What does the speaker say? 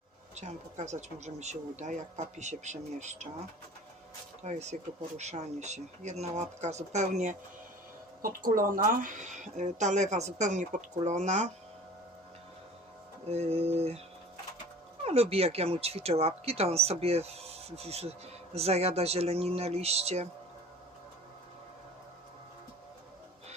Chciałam pokazać, może mi się uda, jak papi się przemieszcza. To jest jego poruszanie się. Jedna łapka zupełnie podkulona, ta lewa zupełnie podkulona. No, lubi, jak ja mu ćwiczę łapki, to on sobie zajada zieleninę, liście.